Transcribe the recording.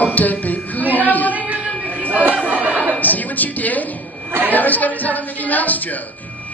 Dead baby. Who are you? See what you did? I was going to tell the Mickey Mouse joke.